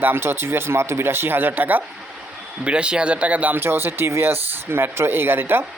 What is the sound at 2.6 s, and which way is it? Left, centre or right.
Speech, right.